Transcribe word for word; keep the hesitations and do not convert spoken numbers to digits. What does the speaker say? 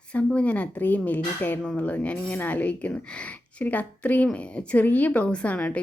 സംഭവം ഞാൻ അത്രയും മെലിഞ്ഞിട്ടായിരുന്നു എന്നുള്ളത് ഞാനിങ്ങനെ ആലോചിക്കുന്നു. ശരിക്കും അത്രയും ചെറിയ ബ്ലൗസാണ് കേട്ടോ.